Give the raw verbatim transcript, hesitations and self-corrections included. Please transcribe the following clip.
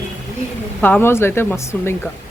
Form హౌస్లో అయితే మస్తు ఉండే ఇంకా.